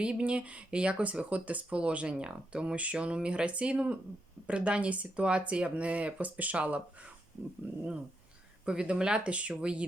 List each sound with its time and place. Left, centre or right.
0.0 s speech: right
7.6 s dog: right
8.6 s speech: right